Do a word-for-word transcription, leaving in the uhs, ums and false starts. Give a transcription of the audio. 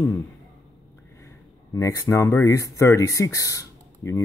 Next number is thirty-six. You need